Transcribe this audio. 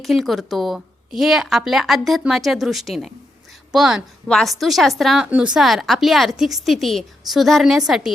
देखील करतो. हे आपल्या अध्यात्माच्या दृष्टीने. पण वास्तुशास्त्रानुसार आपली आर्थिक स्थिती सुधारण्यासाठी.